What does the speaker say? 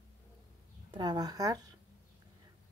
Trabajar.